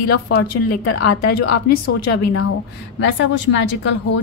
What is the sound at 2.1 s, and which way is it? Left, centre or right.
Speech, left.